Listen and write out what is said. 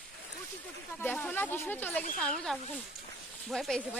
দেখো না কিসে চলে গেছে, আমি যাবো, ভয় পেয়েছি।